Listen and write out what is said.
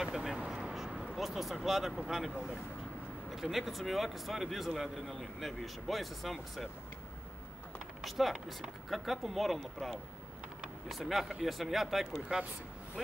Ne može više. Postao sam hladan ko Hannibal Lecter. Dakle, nekad su mi ovakve stvari dizale adrenalin, ne više. Bojim se samog sebe. Šta? Mislim, kakvo moralno pravo? Jesam ja taj koji hapsi?